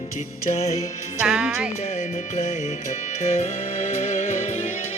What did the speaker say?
จิตใจ ฉันจึงได้มาใกล้กับเธอ